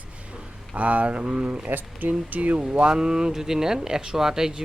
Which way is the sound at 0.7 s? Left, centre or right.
Right.